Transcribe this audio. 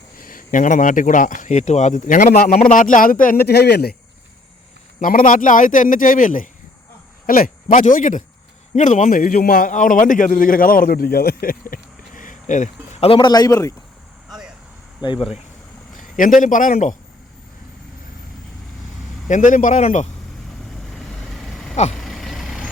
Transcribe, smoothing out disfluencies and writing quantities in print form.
ഞങ്ങളുടെ നാട്ടിൽ കൂടെ ഏറ്റവും ആദ്യത്തെ, നമ്മുടെ നാട്ടിലെ ആദ്യത്തെ NH highway അല്ലേ? നമ്മുടെ നാട്ടിലെ ആദ്യത്തെ NH highway അല്ലേ? അല്ലേ? വാ ചോദിക്കട്ടെ, ഇങ്ങോട്ട് വന്നേ. ഈ ചുമ്മാ അവിടെ വണ്ടിക്കകത്തിരുന്ന് ഇങ്ങനെ കഥ പറഞ്ഞുകൊണ്ടിരിക്കാതെ. ഏത് അത് നമ്മുടെ ലൈബ്രറി. ലൈബ്രറി. എന്തേലും പറയാനുണ്ടോ? എന്തേലും പറയാനുണ്ടോ? ആ.